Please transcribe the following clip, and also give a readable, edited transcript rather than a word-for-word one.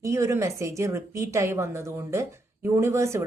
ഈ ഒരു മെസ്സേജ് റിപ്പീറ്റായി വന്നതുകൊണ്ട് യൂണിവേഴ്സ് ഇവിടെ